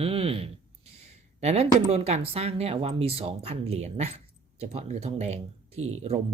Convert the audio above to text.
ดังนั้นจำนวนการสร้างเนี่ยว่ามี 2,000 เหรียญนะเฉพาะเนื้อทองแดงที่รม